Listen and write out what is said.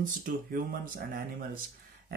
To humans and animals.